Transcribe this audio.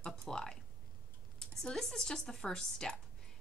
Apply. So this is just the first step.